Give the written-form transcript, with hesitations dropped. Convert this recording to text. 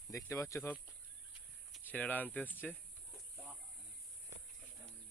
দেখতে পাচ্ছ সব ছেলেরা আনতে এসছে।